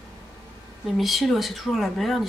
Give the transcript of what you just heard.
Mais mes cils, ouais, c'est toujours la merde.